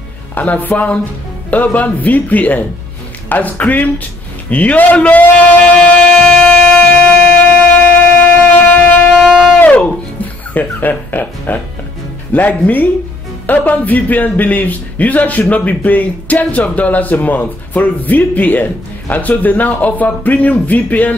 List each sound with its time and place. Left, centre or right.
0.3 s speech: left
5.7 s music: centre
9.1 s music: centre
9.6 s music: centre
10.5 s speech: left